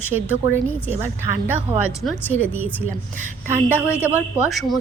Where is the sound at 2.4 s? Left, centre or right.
Centre.